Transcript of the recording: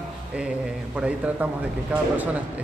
Por ahí tratamos de que cada persona